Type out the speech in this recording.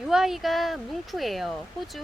이 아이가 뭉크예요. 호주.